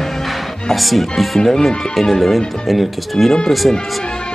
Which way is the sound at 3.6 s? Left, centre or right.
Centre.